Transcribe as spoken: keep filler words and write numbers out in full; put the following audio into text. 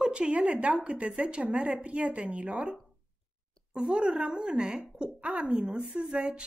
Ce ele dau câte zece mere prietenilor, vor rămâne cu A minus zece.